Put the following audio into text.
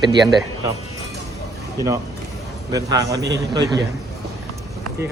เป็นเหรียญเด้ ครับ พี่น้องเดินทางวันนี้ด้วยเหรียญ